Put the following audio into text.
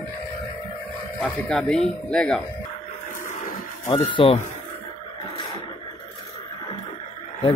Pra ficar bem legal. Olha só.